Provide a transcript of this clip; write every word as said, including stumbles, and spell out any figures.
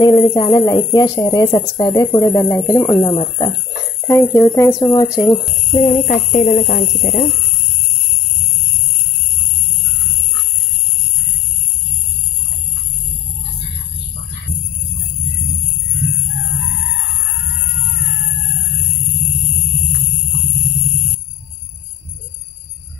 നിങ്ങളുടെ channel like ചെയ്യുക, share ചെയ്യുക, സബ്സ്ക്രൈബ് ചെയ്യുക, കൂടെ ബെല്ലൈക്കനും ഒന്നമർത്താം. Thank you, thanks for watching. ഇത് ഞാൻ കട്ട് ചെയ്തൊന്ന് കാണിച്ചു തരാം.